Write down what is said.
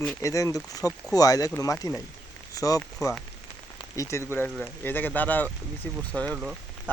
এটা কিন্তু সব খোয়া, এটা কোনো মাটি নাই, সব খোয়া, ইটের গুঁড়া গুঁড়া। এই জায়গায় দাঁড়া বেশি বছর হলো।